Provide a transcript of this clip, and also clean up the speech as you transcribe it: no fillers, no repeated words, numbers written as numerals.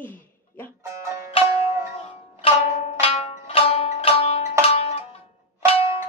呀。